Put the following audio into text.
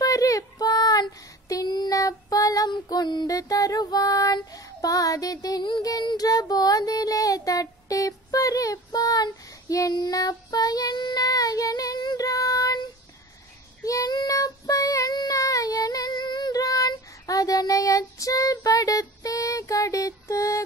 பறிப்பான், தின்ன பழம் கொண்டு தருவான். பாதி தின்கின்ற போதிலே தட்டி பறிப்பான். என்னப்ப என்ன என்றான், என்னப்ப என்ன என்றான். அதனை அச்சல் படுத்தி கடித்து.